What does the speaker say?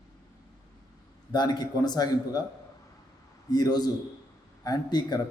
దానికి కొనసాగింపుగా ఈరోజు యాంటీ కరప్షన్.